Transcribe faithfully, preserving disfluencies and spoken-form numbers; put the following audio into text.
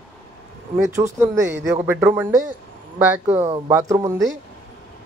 మీరు చూస్తుంది ఇది ఒక బెడ్రూమ్ అండి. బ్యాక్ బాత్రూమ్ ఉంది.